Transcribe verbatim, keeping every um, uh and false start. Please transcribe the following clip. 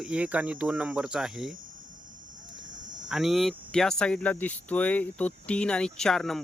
एक आणि दोन नंबरचा आहे आणि त्या साईडला दिसतोय तो तीन आणि चार नंबर.